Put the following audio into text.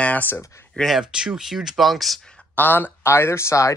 Massive. You're going to have two huge bunks on either side.